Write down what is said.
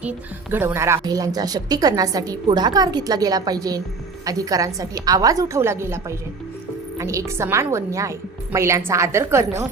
घडवणारा. महिलांच्या शक्तीकरणासाठी पुढाकार घेतला गेला पाहिजे, अधिकारांसाठी आवाज उठवला गेला पाहिजे आणि एक समान व न्याय, महिलांचा आदर करणं.